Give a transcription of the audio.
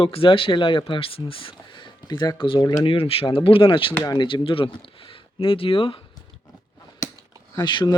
Çok güzel şeyler yaparsınız. Bir dakika, zorlanıyorum şu anda. Buradan açılıyor anneciğim, durun. Ne diyor? Ha, şunları.